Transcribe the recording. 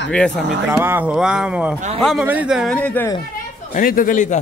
Empieza mi trabajo, vamos. Vamos, venite, venite. Venite, Telita.